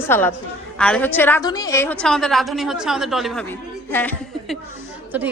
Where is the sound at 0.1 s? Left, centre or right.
Centre.